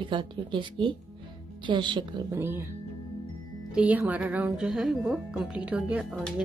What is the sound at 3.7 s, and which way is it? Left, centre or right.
A woman's voice, centre.